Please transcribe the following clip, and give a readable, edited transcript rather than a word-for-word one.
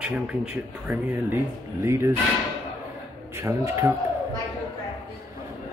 Championship, Premier League, Leaders, Challenge Cup.